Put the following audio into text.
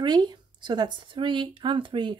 3, so that's 3 and 3.